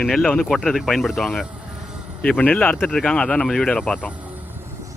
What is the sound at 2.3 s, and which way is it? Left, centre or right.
Speech, left.